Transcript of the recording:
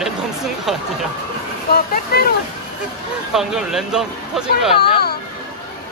랜덤 쓴 거 아니야? 와, 빼빼로. 방금 랜덤 터진 거 아니야?